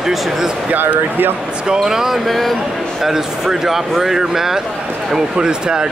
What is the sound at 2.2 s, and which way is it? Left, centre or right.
Speech, centre.